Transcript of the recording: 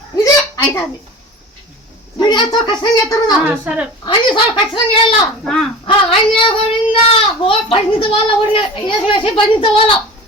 ఇది అవుతుంది. మీరు చేస్తావు, ఖచ్చితంగా చేస్తారు కదా? సరే. ఆంజనేయ స్వామి ఖచ్చితంగా వెళ్ళా. ఆంజనేయ గోవిందా భజించ వాళ్ళ, వేసి వేసి భజించ వాళ్ళ.